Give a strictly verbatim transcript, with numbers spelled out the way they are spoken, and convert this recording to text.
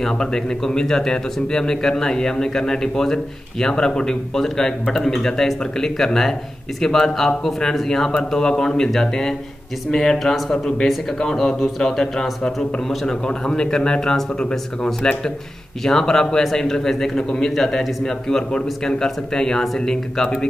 यहाँ पर देखने को मिल जाते हैं। तो सिंपली हमने करना है, हमने करना है डिपॉजिट। यहाँ पर आपको डिपॉजिट का एक बटन मिल जाता है, इस पर क्लिक करना है। इसके बाद आपको फ्रेंड्स यहाँ पर दो अकाउंट मिल जाते हैं, जिसमें है transfer to basic account और दूसरा होता है transfer to promotion account. हमने करना है transfer to basic account select. यहाँ पर आपको ऐसा इंटरफेस देखने को मिल जाता है जिसमें आप Q R code भी स्कैन कर सकते हैं, यहाँ से लिंक कॉपी भी।